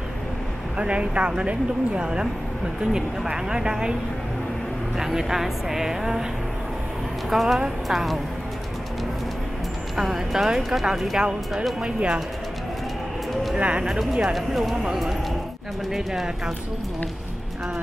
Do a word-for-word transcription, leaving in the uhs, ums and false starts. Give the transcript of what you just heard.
Ở đây tàu nó đến đúng giờ lắm. Mình cứ nhìn các bạn ở đây là người ta sẽ có tàu à, tới, có tàu đi đâu, tới lúc mấy giờ là nó đúng giờ lắm luôn á mọi người. Mình đi là tàu số một. À,